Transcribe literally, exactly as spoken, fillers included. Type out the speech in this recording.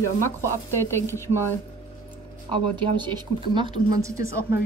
Wieder Makro-Update, denke ich mal. Aber die haben sich echt gut gemacht und man sieht jetzt auch mal,